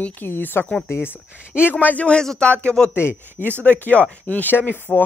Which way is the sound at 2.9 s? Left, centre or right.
Left.